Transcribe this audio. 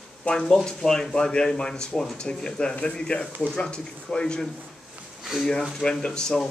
by multiplying by the a minus 1 and taking it there. And then you get a quadratic equation that you have to end up solving.